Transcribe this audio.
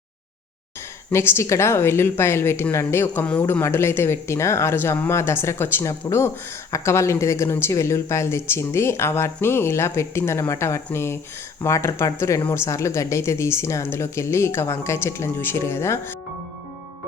Next ఇక్కడ వెల్లుల్లిపాయలు పెట్టినండి. ఒక 3 మడులు అయితే పెట్టిన. ఆ రోజు అమ్మ దసరాకు వచ్చినప్పుడు అక్క వాళ్ళ ఇంటి దగ్గర నుంచి వెల్లుల్లిపాయలు తెచ్చింది. వాటిని ఇలా పెట్టిందనమాట. వాటిని వాటర్ పడుతూ 2-3 సార్లు గడ్డి అయితే తీసిన అందులోకి వెళ్ళి. ఇక వంకాయ చెట్లను చూసిరు కదా.